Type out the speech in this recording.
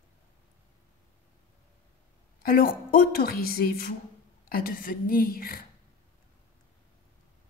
Alors autorisez-vous à devenir.